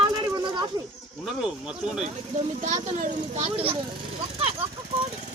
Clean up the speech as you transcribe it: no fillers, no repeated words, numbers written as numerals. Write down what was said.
ఉన్నారు మచ్చుకుండే. మీ తాత. ఒక్క కోడి.